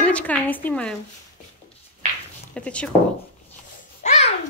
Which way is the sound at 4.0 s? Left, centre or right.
Left.